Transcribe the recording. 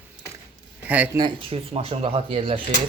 Həyətinə 2-3 maşın rahat yerləşir.